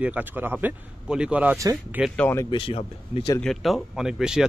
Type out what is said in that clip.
দিয়ে কাজ করা হবে, কলি করা আছে, ঘেরটাও অনেক বেশি হবে, নিচের ঘেরটাও অনেক বেশি।